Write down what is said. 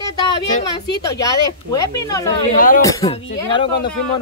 Estaba bien mansito, ya después vino lo ¿Se fijaron cuando fuimos?